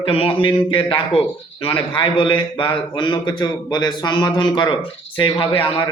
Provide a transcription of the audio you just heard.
মুমিনকে ডাকো, মানে ভাই বলে বা অন্য কিছু বলে সম্বোধন করো, সেইভাবে আমার।